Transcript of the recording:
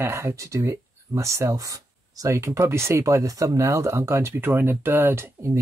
Out how to do it myself. So you can probably see by the thumbnail that I'm going to be drawing a bird in